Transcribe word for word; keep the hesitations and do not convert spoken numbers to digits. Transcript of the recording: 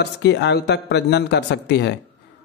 वर्ष की आयु तक प्रजनन कर सकती है।